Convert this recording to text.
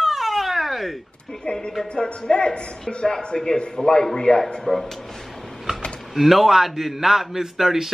He can't even touch nets. Shots against Flight Reacts, bro. No, I did not miss 30 shots.